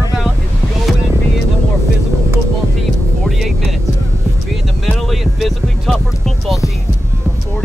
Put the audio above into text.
About is going and being the more physical football team for 48 minutes. Being the mentally and physically tougher football team for